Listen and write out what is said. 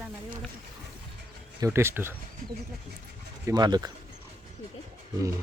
ह्यो टेस्टर, ही मालक.